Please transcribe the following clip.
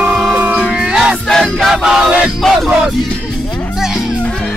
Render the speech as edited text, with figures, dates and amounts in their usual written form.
Jest ten kawałek podłogi.